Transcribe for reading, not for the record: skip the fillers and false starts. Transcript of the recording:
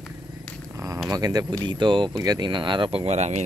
Maganda po dito pagdating ng araw pag marami.